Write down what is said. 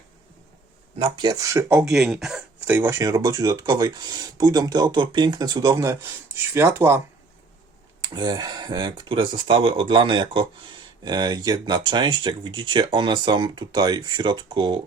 Na pierwszy ogień w tej właśnie robocie dodatkowej pójdą te oto piękne, cudowne światła, które zostały odlane jako jedna część. Jak widzicie, one są tutaj w środku.